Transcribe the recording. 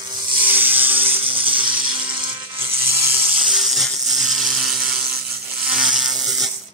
(no speech)